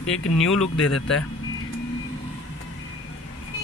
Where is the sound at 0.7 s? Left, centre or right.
Left.